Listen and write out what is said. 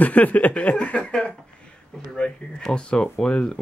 We'll be right here. Also, what is?